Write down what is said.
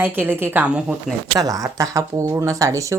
नाही केलं की कामं होत नाहीत. चला, आता हा पूर्ण साडी शिव.